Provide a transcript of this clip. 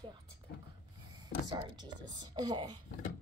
Sorry, Jesus. Okay.